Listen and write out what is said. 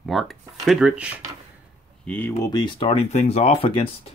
Mark Fidrych. He will be starting things off against